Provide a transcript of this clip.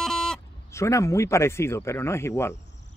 Suena muy parecido, pero no es igual.